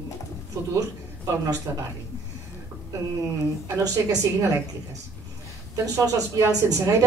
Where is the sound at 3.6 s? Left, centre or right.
Right.